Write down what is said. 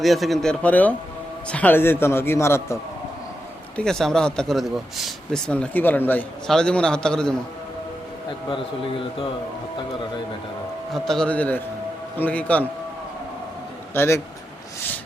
দিয়েছে, কিন্তু এরপরেও ছাড়ে যেত না, কি মারাত্মক। ঠিক আছে, আমরা হত্যা করে দিব। বিসমিল্লাহ। কি বলেন ভাই, ছাড়ে দিব না হত্যা করে দিব? একবারে চলে গেলে তো হত্যা করাটাই বেটার। হত্যা করে দিলে আপনি কি কন ডাইরেক্ট?